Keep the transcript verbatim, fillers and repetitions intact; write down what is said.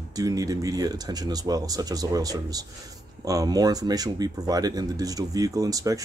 do need immediate attention as well, such as the oil service. Uh, more information will be provided in the digital vehicle inspection.